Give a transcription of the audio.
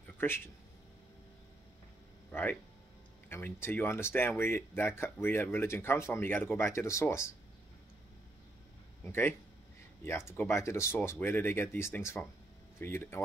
A Christian, right? And until you understand where that religion comes from, you got to go back to the source. Okay? You have to go back to the source. Where did they get these things from? For you.